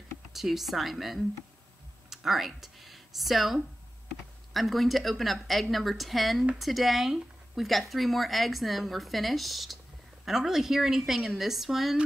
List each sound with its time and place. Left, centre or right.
0.3 s a woman's voice: centre